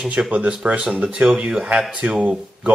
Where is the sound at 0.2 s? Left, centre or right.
Right.